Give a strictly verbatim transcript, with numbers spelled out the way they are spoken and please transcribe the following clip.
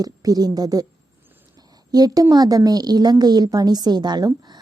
பிரிந்தது. எட்டு மாதமே இலங்கையில் பணி செய்தாலும்.